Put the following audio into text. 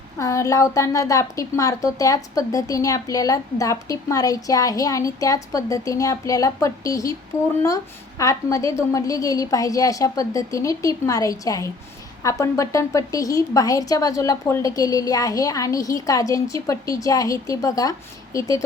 लावताना दाबटीप मारतो त्याच पद्धतीने आपल्याला दाबटीप मारायची आहे आणि त्याच पद्धतीने आपल्याला पट्टी ही पूर्ण आतमध्ये दुमडली गेली पाहिजे अशा पद्धतीने टीप मारायची आहे. आपण बटन पट्टी ही बाहेरच्या बाजूला फोल्ड केलेली आहे आणि ही काजनची पट्टी जी आहे ती बघा इथे.